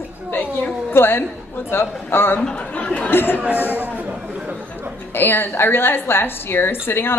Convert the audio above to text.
Thank you. Glenn, what's up? And I realized last year, sitting on